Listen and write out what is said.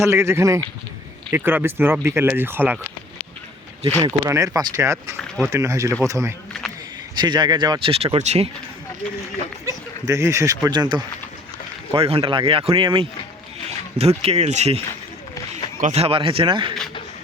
লেগে যেখানে ইকরা বিসমি রাব্বিকাল্লাযী খলাক, যেখানে কোরআনের 5টি আয়াত অবতীর্ণ হয়েছিল প্রথমে, সেই জায়গায় যাওয়ার চেষ্টা করছি। দেখি শেষ পর্যন্ত কয় ঘন্টা লাগে। এখনই আমি ধুককে গেলছি, কথা বাড়াচ্ছে না।